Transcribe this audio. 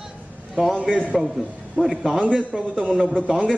కాంగ్రెస్ ప్రభుత్వం. మరి కాంగ్రెస్ ప్రభుత్వం ఉన్నప్పుడు కాంగ్రెస్.